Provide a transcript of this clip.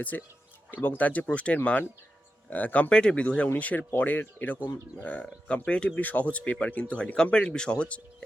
এবং তার যে প্রশ্নের মান কম্পারেটিভলি 2019-এর পরের এরকম কম্পারেটিভলি সহজ পেপার কিন্তু হয়নি। কম্পারেটিভলি সহজ।